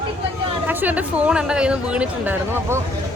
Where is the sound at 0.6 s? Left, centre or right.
Centre.